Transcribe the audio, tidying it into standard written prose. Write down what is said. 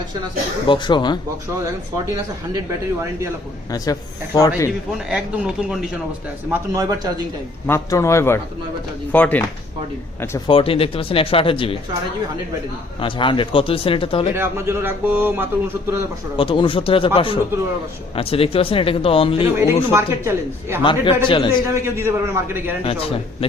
Collection আছে। Box, হ্যাঁ। Box দেখেন, 14 আছে, 100 ব্যাটারি ওয়ারেন্টি ওয়ালা ফোন। 14। জিবি phone, একদম নতুন কন্ডিশন অবস্থায় আছে, মাত্র 9 বার চার্জিং টাইম। মাত্র 9 বার। মাত্র 9 বার চার্জিং। 14। 14। আচ্ছা, 14 দেখতে পাচ্ছেন, 128 GB. 128 GB, 100 battery. আচ্ছা, 100। কত দিচ্ছেন এটা তাহলে? এটা আপনার জন্য রাখবো মাত্র 69,500 টাকা। কত? 69,500? 69,500। আচ্ছা, দেখতে পাচ্ছেন, এটা কিন্তু অনলি এটা কিন্তু মার্কেট চ্যালেঞ্জ। এই 100 battery Market challenge। এই দামে কেউ দিতে পারবে না মার্কেটে, গ্যারান্টি। আচ্ছা।